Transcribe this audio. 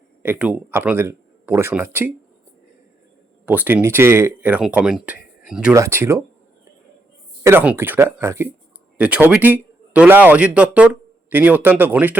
একটু আপনাদের পড়ে শোনাচ্ছি। পোস্টটির নিচে এরকম কমেন্ট জোড়া ছিল, এরকম কিছুটা আর কি, যে ছবিটি তোলা অজিত দত্তর, তিনি অত্যন্ত ঘনিষ্ঠ।